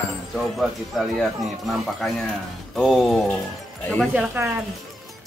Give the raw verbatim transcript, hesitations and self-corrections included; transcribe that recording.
Coba kita lihat nih penampakannya. Tuh. Coba silakan.